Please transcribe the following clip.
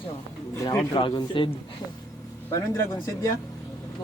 Hindi na ako Dragon Seed. Paano yung Dragon Seed ya?